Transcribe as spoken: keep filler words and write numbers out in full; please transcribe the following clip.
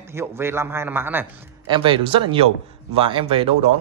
Hiệu vê năm hai năm mã này. Em về được rất là nhiều và em về đâu đó.